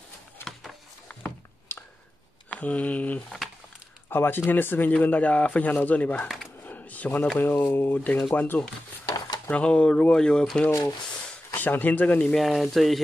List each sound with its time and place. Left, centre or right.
1.0 s a sound: left
2.5 s speech: left
4.1 s speech: left
6.2 s a sound: centre
6.6 s a sound: left
7.3 s speech: left
9.5 s speech: centre
10.7 s speech: left
11.5 s speech: left
12.4 s speech: centre